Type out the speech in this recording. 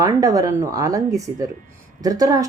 ಪಾಂಡವರನ್ನು ಆಲಂಗಿಸಿದರು. ಧೃತರಾಷ್ಟ್ರ.